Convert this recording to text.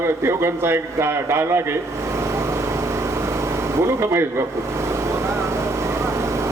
देवगणचा एक डायलॉग आहे, बोलू का महेश बापू?